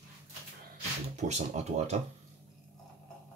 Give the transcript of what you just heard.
I'm gonna pour some hot water.